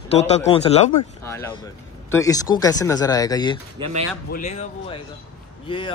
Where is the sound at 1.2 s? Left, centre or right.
Centre.